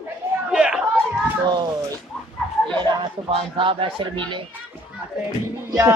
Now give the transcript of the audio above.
तो ये राणा सुभान साहब है शर्मीले।